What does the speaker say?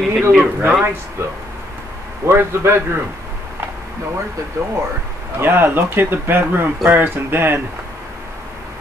Need to look nice, though. Where's the bedroom? No, where's the door? Yeah, locate the bedroom first and then...